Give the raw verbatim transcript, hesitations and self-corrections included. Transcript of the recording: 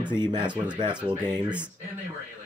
To UMass women's basketball games.